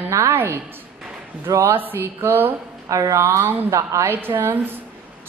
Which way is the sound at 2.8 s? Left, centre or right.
Right.